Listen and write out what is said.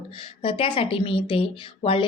तर त्यासाठी मी इथे वाळले.